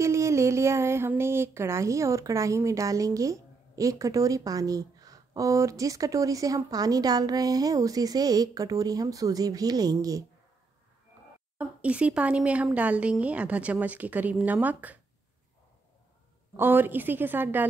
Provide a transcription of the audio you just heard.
के लिए ले लिया है हमने एक कढ़ाई और कढ़ाई में डालेंगे एक कटोरी पानी, और जिस कटोरी से हम पानी डाल रहे हैं उसी से एक कटोरी हम सूजी भी लेंगे। अब इसी पानी में हम डाल देंगे आधा चम्मच के करीब नमक और इसी के साथ डाल।